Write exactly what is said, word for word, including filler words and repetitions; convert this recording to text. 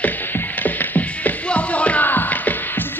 C'est l'histoire du renard.